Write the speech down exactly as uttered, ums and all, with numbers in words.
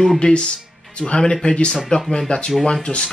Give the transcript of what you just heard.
Do this to how many pages of document that you want to scan.